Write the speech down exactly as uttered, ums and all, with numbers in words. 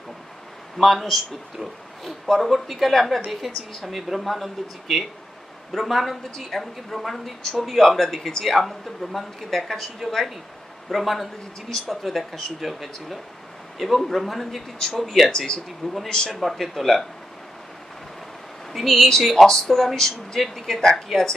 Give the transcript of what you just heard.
মানস পুত্র। পরবর্তীকালে আমরা দেখেছি স্বামী ব্রহ্মানন্দজিকে, ব্রহ্মানন্দজি এমনকি ব্রহ্মানন্দজির ছবিও আমরা দেখেছি। আমাদের তো ব্রহ্মানন্দজিকে দেখার সুযোগ হয়নি, ব্রহ্মানন্দজির জিনিসপত্র দেখার সুযোগ হয়েছিল। এবং ব্রহ্মানন্দজির একটি ছবি আছে, সেটি ভুবনেশ্বর মঠে তোলা। তিনি সেই অস্তগামী সূর্যের দিকে তাকিয়ে আছেন।